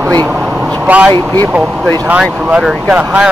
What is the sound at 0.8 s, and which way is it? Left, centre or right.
Speech, centre.